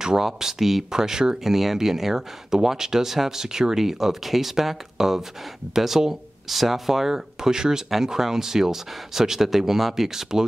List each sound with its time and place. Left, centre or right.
0.2 s speech: centre
0.9 s speech: right
1.4 s speech: centre